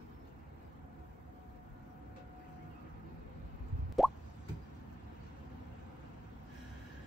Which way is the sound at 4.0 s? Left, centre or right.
Centre.